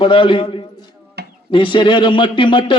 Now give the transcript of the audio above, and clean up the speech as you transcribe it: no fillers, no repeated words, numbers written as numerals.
పడాలి. నీ శరీరం మట్టి మట్టి.